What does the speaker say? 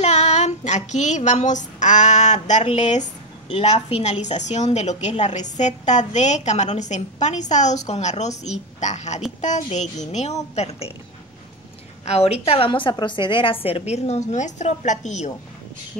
Hola, aquí vamos a darles la finalización de lo que es la receta de camarones empanizados con arroz y tajaditas de guineo verde. Ahorita vamos a proceder a servirnos nuestro platillo.